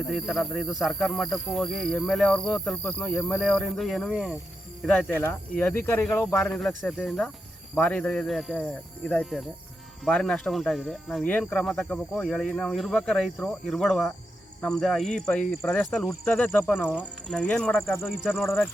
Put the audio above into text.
ಈ ಥರ ಆದರೆ ಇದು ಸರ್ಕಾರ ಮಟ್ಟಕ್ಕೂ ಹೋಗಿ MLA ಅವ್ರಿಗೂ ತಲುಪಿಸ್ನು. MLA ಅವರಿಂದ ಏನೂ ಇದಾಯ್ತಾ ಇಲ್ಲ. ಈ ಅಧಿಕಾರಿಗಳು ಭಾರಿ ನಿರ್ಲಕ್ಷ್ಯತೆಯಿಂದ ಭಾರಿ ಇದಾಯ್ತಾ ಇದೆ, ಭಾರಿ ನಷ್ಟ ಉಂಟಾಗಿದೆ. ನಾವು ಏನು ಕ್ರಮ ತಗೋಬೇಕು ಹೇಳಿ? ನಾವು ಇರ್ಬೇಕು ರೈತರು ಇರ್ಬಡವ. ನಮ್ದು ಈ ಪ್ರದೇಶದಲ್ಲಿ ಹುಟ್ಟೋದೇ ತಪ್ಪ. ನಾವು ಏನು ಮಾಡೋಕ್ಕಾದ್ದು? ಈಚೆ ನೋಡಿದ್ರೆ.